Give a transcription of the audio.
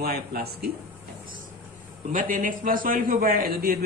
Y plus কি x. কোনোবাই ten x plus Y লিখিব পাৰে যদি এইটো।